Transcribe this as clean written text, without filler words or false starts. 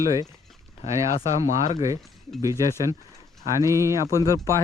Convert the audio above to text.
आहे आणि असा मार्ग आहे बिजासन. आणि आपण जर पाहिलं.